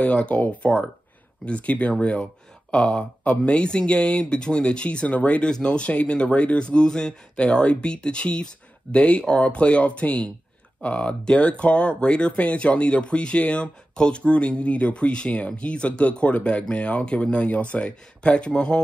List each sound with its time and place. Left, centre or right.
0.0 s speech: left